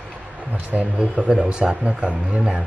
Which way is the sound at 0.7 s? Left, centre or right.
Right.